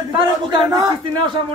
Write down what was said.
তারে বুঝান কিস্তি নেওয়া।